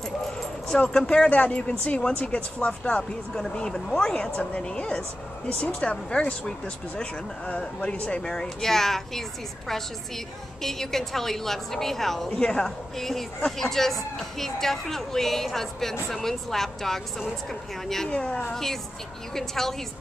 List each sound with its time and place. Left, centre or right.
0.8 s speech: centre
1.3 s speech: left; by 18.1 s centre
18.1 s speech: left
18.5 s speech: centre